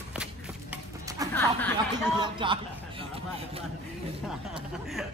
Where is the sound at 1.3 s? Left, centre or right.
Centre.